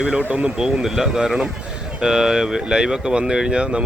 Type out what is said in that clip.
ലൈവിലോട്ടൊന്നും പോകുന്നില്ല. കാരണം ലൈവൊക്കെ വന്നു കഴിഞ്ഞാൽ.